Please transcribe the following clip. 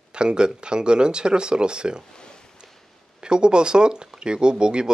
당근은 채를 썰었어요. 표고버섯 그리고 목이버섯.